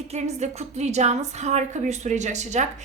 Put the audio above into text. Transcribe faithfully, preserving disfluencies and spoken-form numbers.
Sevdiklerinizle kutlayacağınız harika bir süreci açacak.